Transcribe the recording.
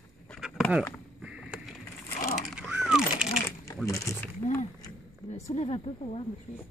Alors. Oh, le matos. Soulève un peu pour voir, monsieur.